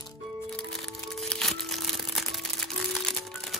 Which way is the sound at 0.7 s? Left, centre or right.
Centre.